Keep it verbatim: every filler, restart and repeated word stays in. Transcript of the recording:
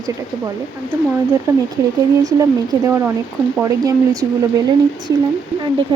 যেটাকে বলে। আমি তো ময়দাটা মেখে রেখে দিয়েছিলাম, মেখে দেওয়ার অনেকক্ষণ পরে গিয়ে আমি লুচিগুলো বেলে নিচ্ছিলাম। অ্যান্ড এখানে।